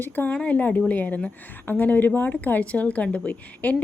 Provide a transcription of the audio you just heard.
പക്ഷെ കാണാൻ എല്ലാം അടിപൊളിയായിരുന്നു. അങ്ങനെ ഒരുപാട് കാഴ്ചകൾ കണ്ടുപോയി. എന്റെ.